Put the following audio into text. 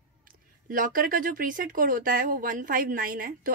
Locker का जो preset code होता है वो 159 है, तो।